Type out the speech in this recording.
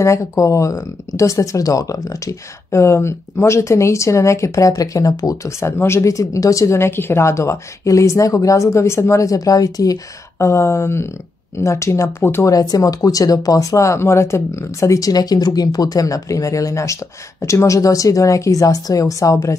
Nekako dosta tvrdoglav, znači možete naići na neke prepreke na putu sad, može biti doći do nekih radova ili iz nekog razloga vi sad morate praviti znači na putu recimo od kuće do posla morate sad ići nekim drugim putem na primjer ili nešto. Znači može doći do nekih zastoja u saobraćaju.